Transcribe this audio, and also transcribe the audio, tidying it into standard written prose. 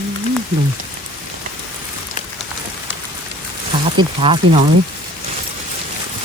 เบิ่ง ขาเป็นขาพี่น้องเอ้ย